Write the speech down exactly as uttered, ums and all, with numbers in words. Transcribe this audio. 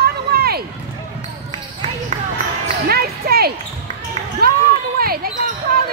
All the way. Nice take. Go all the way. They gonna call it.